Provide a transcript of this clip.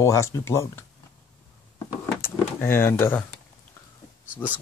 Hole has to be plugged. And so this